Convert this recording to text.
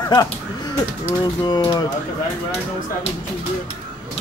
Oh God. When I now start looking through.